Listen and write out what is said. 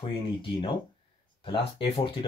20 d ነው። Plus a 40.